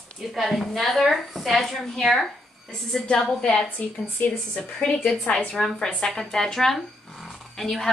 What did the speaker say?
You've got another bedroom here. This is a double bed, so you can see this is a pretty good sized room for a second bedroom. And you have